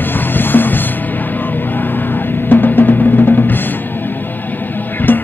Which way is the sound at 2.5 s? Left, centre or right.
Left.